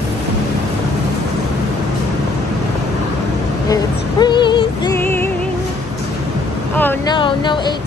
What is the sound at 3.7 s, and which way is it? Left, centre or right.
Music, centre.